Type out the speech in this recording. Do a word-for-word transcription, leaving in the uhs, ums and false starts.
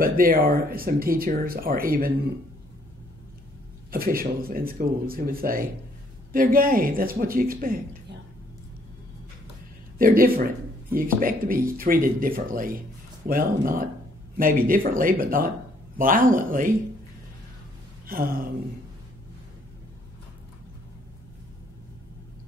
But there are some teachers or even officials in schools who would say, they're gay, that's what you expect. Yeah. They're different. You expect to be treated differently. Well, not maybe differently, but not violently. Um,